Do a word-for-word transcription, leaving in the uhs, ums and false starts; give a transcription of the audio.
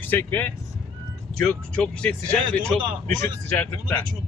Yüksek ve çok, çok yüksek sıcak ve çok Evet, onu da- düşük onu da- sıcaklıkta. Onu da çok.